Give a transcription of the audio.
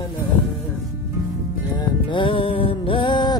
Na, na, na.